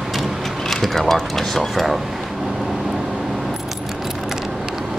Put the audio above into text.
I think I locked myself out.